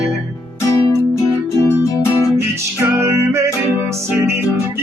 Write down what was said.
Hiç görmedim senin.